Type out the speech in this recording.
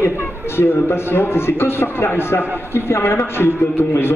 Qui patiente, et c'est Cosford Clarissa qui ferme la marche du peloton. Ils ont